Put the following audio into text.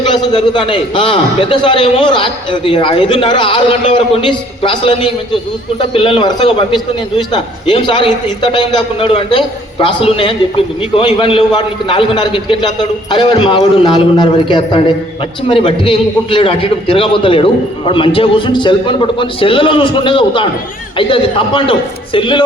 క్లాసులు జరుగుతున్నాయి. పెద్ద సార్ ఏమో 5:30 6 గంటల వరకు ఉండి క్లాసులన్నీ మంచిగా చూసుకుంటా పిల్లల్ని వరుసగా పంపిస్తూ నేను చూసిన, ఏం సార్ ఇంత టైం దాకా ఉన్నాడు అంటే క్లాసులు ఉన్నాయని చెప్పిండు. నీకు ఇవన్నీ లేవు, వాడు నీకు 4:30కి ఇంటికి ఎట్లా వస్తాడు? అరే వాడు మావాడు 4:30 వరకే వస్తాడే, వచ్చి మరి వట్టిగా ఇంకుంటలేడు, అటు ఇటు తిరగబోతలేడు. వాడు మంచిగా కూర్చుంటే సెల్ ఫోన్ పట్టుకొని సెల్లులో చూసుకుంటే అవుతాడు. అయితే అది తప్పంటావు. సెల్లులో.